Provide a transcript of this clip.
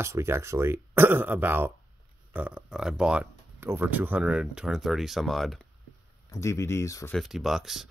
Last week, actually, about I bought over 200, 230 some odd DVDs for $50.